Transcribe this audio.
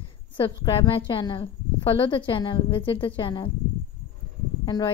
Subscribe my channel, follow the channel, visit the channel and write.